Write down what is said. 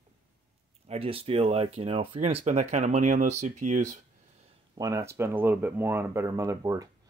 I just feel like, you know, if you're going to spend that kind of money on those CPUs, why not spend a little bit more on a better motherboard?